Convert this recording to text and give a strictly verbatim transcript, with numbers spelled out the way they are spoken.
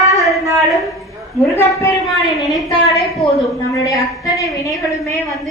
இருந்தாலும் முருகப்பெருமானை நினைத்தாலே போதும், நம்மளுடைய அத்தனை வினைகளுமே வந்து.